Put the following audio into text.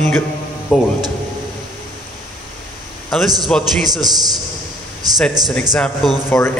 Bold. And this is what Jesus sets an example for.